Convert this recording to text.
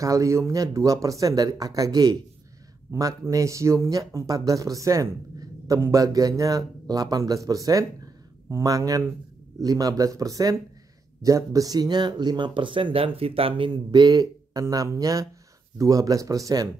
Kaliumnya 2% dari AKG, magnesiumnya 14%, tembaganya 18%, mangan 15%, zat besinya 5% dan vitamin B6-nya 12%.